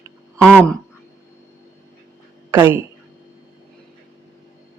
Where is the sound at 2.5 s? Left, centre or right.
Centre.